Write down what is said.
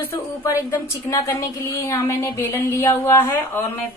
दोस्तों ऊपर एकदम चिकना करने के लिए यहाँ मैंने बेलन लिया हुआ है और मैं